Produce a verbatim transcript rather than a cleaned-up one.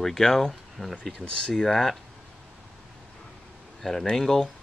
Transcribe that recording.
Here we go. I don't know if you can see that at an angle.